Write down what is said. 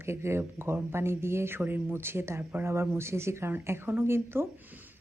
গরম পানি দিয়ে শরীর মুছিয়ে তারপর আবার মুছিয়েছি, কারণ এখনও কিন্তু।